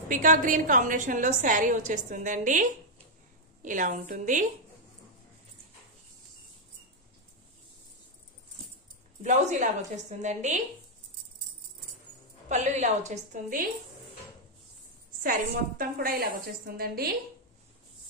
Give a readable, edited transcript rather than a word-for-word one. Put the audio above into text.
Peacock green combination లో శారీ వచ్చేస్తుందండి. ఇలా ఉంటుంది. బ్లౌజ్ ఇలా వచ్చేస్తుందండి. పళ్ళు ఇలా వచ్చేస్తుంది. శారీ మొత్తం కూడా ఇలా వచ్చేస్తుందండి.